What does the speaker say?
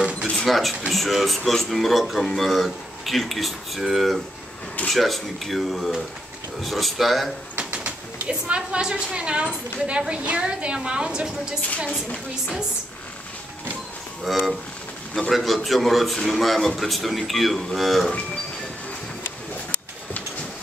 Відзначити, що з кожним роком кількість учасників зростає. It's my pleasure to announce that with every year the amount of participants increases. Наприклад, в цьому році ми маємо представників.